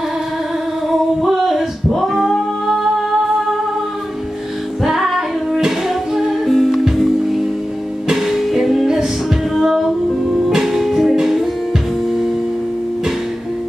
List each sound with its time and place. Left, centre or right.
0.8 s music: centre
2.0 s singing: centre
4.8 s music: centre